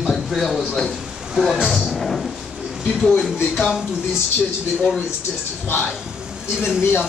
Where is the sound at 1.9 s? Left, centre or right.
Centre.